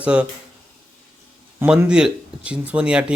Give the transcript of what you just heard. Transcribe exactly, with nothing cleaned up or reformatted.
मंदिर चिंचवण या ठिकाणी.